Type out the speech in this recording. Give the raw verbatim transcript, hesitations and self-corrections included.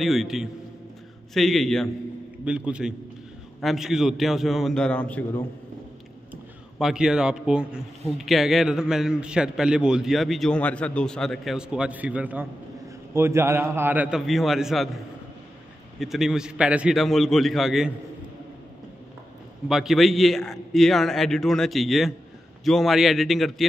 हुई थी, सही गई है, बिल्कुल सही। एम सी क्यूज़ होते हैं उसमें बंदा आराम से करो। बाकी यार आपको क्या कह रहा था, मैंने शायद पहले बोल दिया, अभी जो हमारे साथ दोस्त आ रखा है उसको आज फीवर था, वो जा रहा आ रहा तब भी हमारे साथ इतनी मुश्किल पैरासीटामोल गोली खा के। बाकी भाई ये ये एडिट होना चाहिए, जो हमारी एडिटिंग करती है।